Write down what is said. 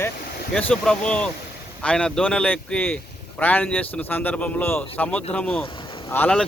యేసు ప్రభు ఆయన దోణిలో ఎక్కి ప్రయాణం చేస్తున్న సందర్భంలో సముద్రము అలల.